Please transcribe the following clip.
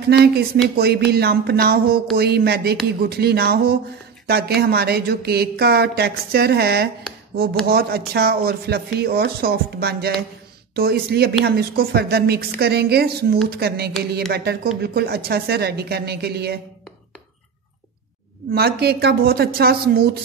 रखना है कि इसमें कोई भी लंप ना हो, कोई मैदे की गुठली ना हो, ताकि हमारे जो केक का टेक्सचर है वो बहुत अच्छा और फ्लफ़ी और सॉफ्ट बन जाए। तो इसलिए अभी हम इसको फर्दर मिक्स करेंगे स्मूथ करने के लिए, बैटर को बिल्कुल अच्छा से रेडी करने के लिए। मग केक का बहुत अच्छा स्मूथ।